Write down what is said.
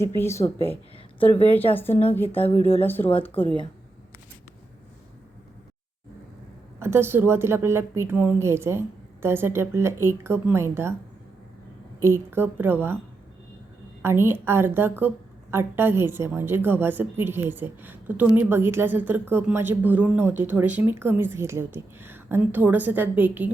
रेसिपीही सोपी आहे. तर वेळ जास्त न घेता व्हिडिओला सुरुवात करूया. आता सुरुवातीला आपल्याला पीठ मळून घ्यायचं आहे. त्यासाठी आपल्याला 1 कप मैदा, 1 कप रवा आणि अर्धा कप आट्टा घ्यायचा आहे, म्हणजे गव्हाचं पीठ घ्यायचं आहे. तर तुम्ही बघितलं असेल तर कप माझे भरून नव्हते, थोडेसे मी कमीच घेतले होते. आणि थोडंसं त्यात बेकिंग